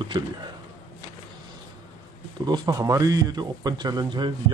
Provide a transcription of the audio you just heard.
तो चलिए, तो दोस्तों हमारी ये जो ओपन चैलेंज है।